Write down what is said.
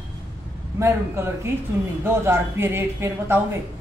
Maroon colour की चुन्नी, 2000 रुपये रेट। फिर बताऊं मैं।